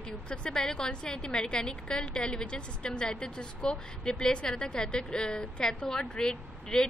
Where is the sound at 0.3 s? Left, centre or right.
Centre.